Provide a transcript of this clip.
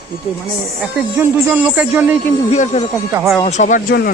মানে এক একজন দুজন লোকের জন্যই কিন্তু ভিউয়ার্স এরকমটা হয়, সবার জন্য।